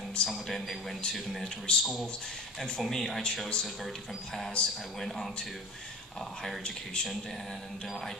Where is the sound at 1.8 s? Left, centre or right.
Centre.